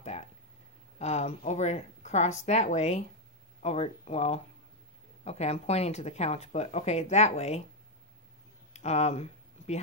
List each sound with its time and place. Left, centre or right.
0.9 s speech: left
8.7 s speech: left